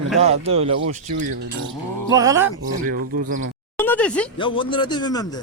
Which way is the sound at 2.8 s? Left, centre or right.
Right.